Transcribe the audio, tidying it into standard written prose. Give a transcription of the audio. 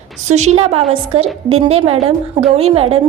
Sushila Bawaskar, Dinde madam, Gawali madam.